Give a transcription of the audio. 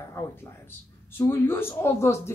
outliers. So we'll use all those.